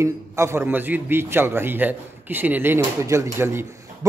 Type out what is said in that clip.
Offer मज़ीद भी चल रही है, किसी ने लेने हो तो जल्दी जल्दी।